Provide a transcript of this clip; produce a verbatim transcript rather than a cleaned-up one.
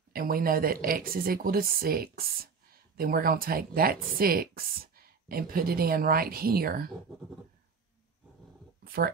And we know that x is equal to six. Then we're gonna take that six and put it in right here for